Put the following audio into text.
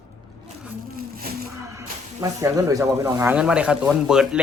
มาเสียเงินโดยเฉพาะพี่น้อง หาเงินมาได้ค่าตัวเบิด